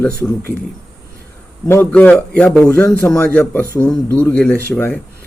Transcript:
सुरू केली. मग या बहुजन समाजापासून दूर गेल्याशिवाय.